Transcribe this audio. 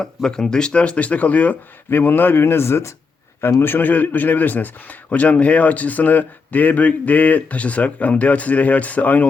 Bakın dış ters dışta kalıyor ve bunlar birbirine zıt. Yani bunu şunu şöyle düşünebilirsiniz. Hocam H açısını D'ye taşısak, yani D açısı ile H açısı aynı.